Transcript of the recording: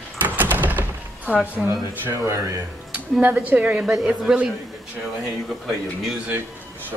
Talk to me. Another chill area. Another chill area, but it's really You can chill in here. You can play your music.